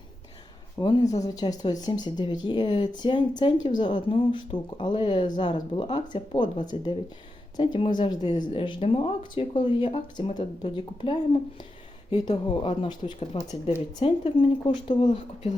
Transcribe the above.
Вони зазвичай стоять 79 центів за одну штуку, але зараз була акція по 29 центів. Ми завжди ждемо акцію, коли є акція, ми тоді купляємо. І того одна штучка 29 центів мені коштувала. Купила.